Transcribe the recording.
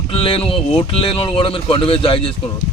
ఓట్లు లేని వాళ్ళు కూడా మీరు కొండ వేసి జాయిన్ చేసుకున్నారు.